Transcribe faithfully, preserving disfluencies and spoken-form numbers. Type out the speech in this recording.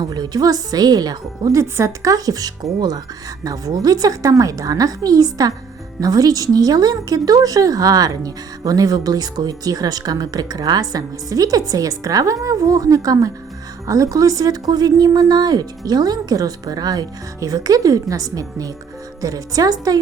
В оселях, у дитсадках і в школах, на вулицях та майданах міста. Новорічні ялинки дуже гарні, вони виблискують іграшками, прикрасами, світяться яскравими вогниками. Але коли святкові дні минають, ялинки розбирають і викидають на смітник. Деревця стають.